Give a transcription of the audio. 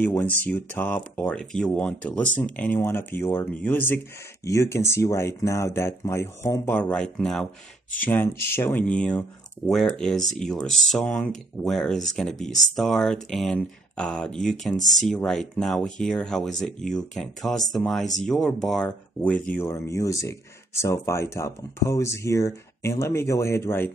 Once you tap, or if you want to listen any one of your music, you can see right now that my home bar right now showing you where is your song, where is going to be start, and you can see right now here how is it you can customize your bar with your music. So if I tap on pause here, and let me go ahead right